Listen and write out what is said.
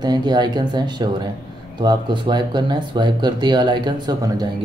हैं कि आइकन्स हैं शो हो रहे हैं, तो आपको स्वाइप करना है। स्वाइप करते ही all icons open हो जाएंगे।